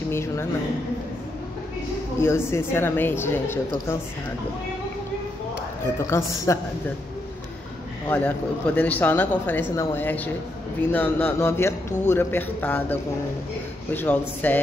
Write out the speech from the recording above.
Mesmo, não é não. E eu, sinceramente, gente, eu tô cansada. Eu tô cansada. Olha, eu podendo estar lá na conferência da UERJ, vim numa viatura apertada com o Oswaldo.